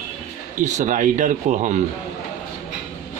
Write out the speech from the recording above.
इस राइडर को हम।